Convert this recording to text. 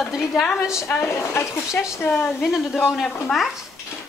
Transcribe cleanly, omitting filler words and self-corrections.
Drie dames uit groep 6 de winnende drone hebben gemaakt.